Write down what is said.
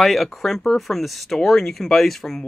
Buy a crimper from the store, and you can buy these from